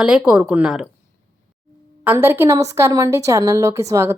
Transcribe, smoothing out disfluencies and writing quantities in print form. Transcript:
కోరుకున్నారు. అందరికీ నమస్కారం అండి. ఛానల్లోకి స్వాగతం.